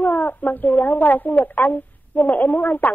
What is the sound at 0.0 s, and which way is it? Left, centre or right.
Speech, left.